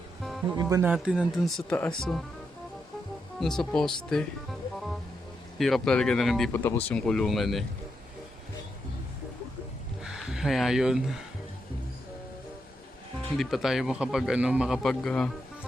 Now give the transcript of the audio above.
Yung iba natin nandun sa taas, oh. Nandun sa poste. Hirap talaga nang hindi pa tapos yung kulungan eh. Kaya yun. Hindi pa tayo makapag.